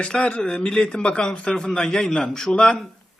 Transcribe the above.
Arkadaşlar, Milli Eğitim Bakanlığı tarafından yayınlanmış olan